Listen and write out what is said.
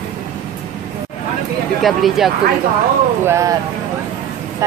Juga beli jagung tuh buat.